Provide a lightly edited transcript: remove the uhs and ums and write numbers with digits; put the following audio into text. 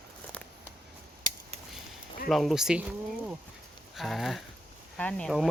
ลองดูสิ โอ้ ขา ขาแหน ลอง